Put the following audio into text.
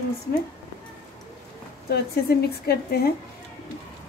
उसमें। तो अच्छे से मिक्स करते हैं।